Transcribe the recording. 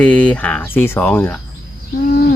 45 42 นี่ล่ะ